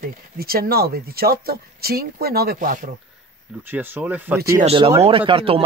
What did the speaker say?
19 18 594. Lucia Sole, Fatina dell'Amore, cartomante.